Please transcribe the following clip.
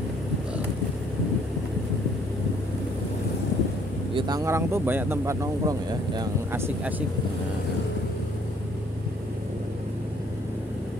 Di Tangerang tuh banyak tempat nongkrong ya, yang asik-asik. Nah.